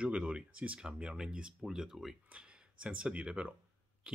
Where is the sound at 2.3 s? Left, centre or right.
Right.